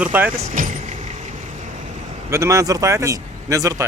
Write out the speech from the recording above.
Звертаєтесь? Ви до мене звертаєтесь? Ні. Не звертаєтесь.